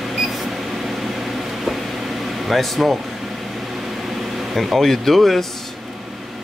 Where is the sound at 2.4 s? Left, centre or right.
Centre.